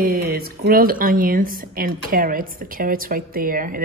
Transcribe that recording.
Is grilled onions and carrots. The carrots right there.